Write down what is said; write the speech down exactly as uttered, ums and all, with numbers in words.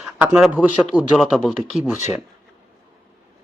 আপনারা ভবিষ্যৎ উজ্জ্বলতা বলতে কি বুঝেন?